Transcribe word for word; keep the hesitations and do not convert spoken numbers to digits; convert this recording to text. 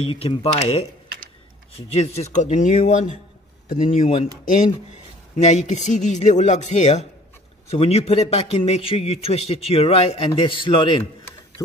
You can buy it. So just, just got the new one, put the new one in. Now you can see these little lugs here. So when you put it back in, make sure you twist it to your right and they slot in. So